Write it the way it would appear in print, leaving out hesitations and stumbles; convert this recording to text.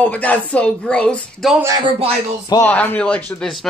but that's so gross. Don't ever buy those. Paul, how many likes should they smash?